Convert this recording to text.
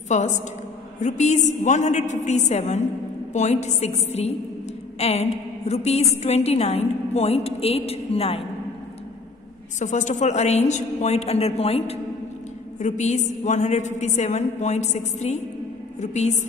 First, rupees 157.63 and rupees 29.89. So first of all, arrange point under point. Rupees 157.63, rupees.